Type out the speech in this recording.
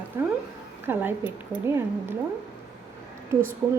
కళాయి పెట్టుకొని అందులో 2 స్పూన్లు.